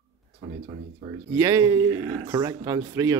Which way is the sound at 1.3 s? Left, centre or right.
Centre.